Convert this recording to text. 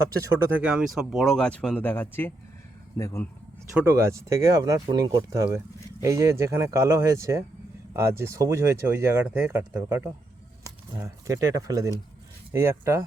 সবচেয়ে ছোট থেকে আমি সব বড় গাছ পর্যন্ত দেখাচ্ছি। দেখুন, ছোট গাছ থেকে আপনার প্রুনিং করতে হবে। এই যে যেখানে কালো হয়েছে আর যে সবুজ হয়েছে ওই জায়গাটা থেকে কাটতে হবে। কাটো, হ্যাঁ, কেটে এটা ফেলে দিন। এই একটা।